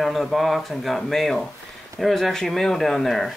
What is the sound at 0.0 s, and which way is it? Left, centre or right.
Speech, centre.